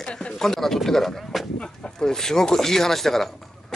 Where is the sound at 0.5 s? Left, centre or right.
Centre.